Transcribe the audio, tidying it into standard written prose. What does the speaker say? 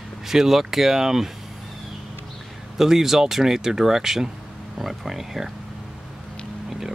If you look, the leaves alternate their direction. Where am I pointing here? Let me get